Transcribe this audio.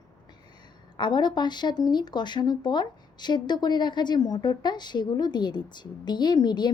আবারও 5-7 মিনিট কষানোর পর সেদ্ধ করে রাখা যে মটরটা সেগুলো দিয়ে দিচ্ছি। দিয়ে মিডিয়াম।